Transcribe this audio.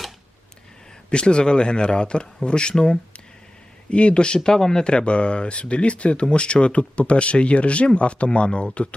Пішли, завели генератор вручну. І до щита вам не треба сюди лізти, тому що тут, по-перше, є режим auto manual,